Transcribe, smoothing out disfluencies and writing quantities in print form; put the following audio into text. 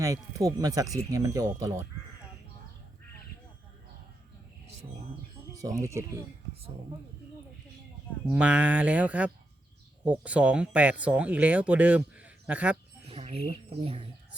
ไงธูปมันศักดิ์สิทธิ์ไงมันจะออกตลอด สอง 2หรือ7พี่ สอง มาแล้วครับ6282อีกแล้วตัวเดิมนะครับ หายไหมก็ไม่หาย